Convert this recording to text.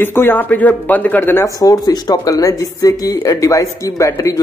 इसको यहाँ पे जो है बंद कर देना है, फोर्स स्टॉप कर लेना है, जिससे कि डिवाइस की बैटरी जो